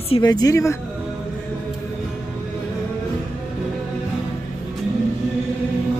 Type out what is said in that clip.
Красивое дерево.